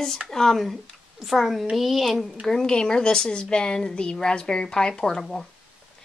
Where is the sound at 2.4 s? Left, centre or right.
Centre.